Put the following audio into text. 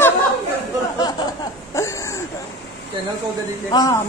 Channel को दे दीजिए। हाँ।